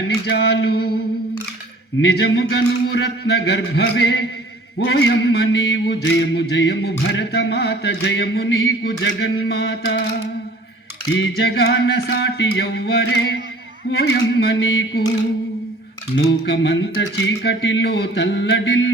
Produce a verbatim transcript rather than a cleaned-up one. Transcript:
నిజాలు నిజముగ నువ్వు రత్న గర్భవే ఓయమ్మ నీవు. జయము జయము భరతమాత, జయము నీకు జగన్మాత. ఈ జగాన సాటి ఎవ్వరే ఓయమ్మ నీకు. లోకమంత చీకటిలో తల్లడిల్లు.